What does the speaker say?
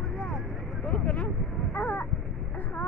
Dhulkana.